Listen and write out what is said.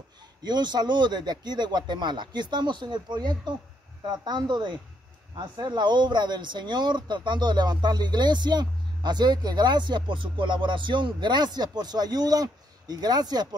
Y un saludo desde aquí de Guatemala. Aquí estamos en el proyecto tratando de hacer la obra del Señor, tratando de levantar la iglesia. Así que gracias por su colaboración, gracias por su ayuda y gracias por